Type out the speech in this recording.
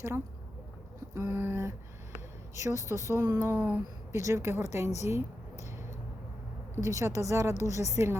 Що стосовно підживки гортензії. Дівчата, зараз дуже сильна.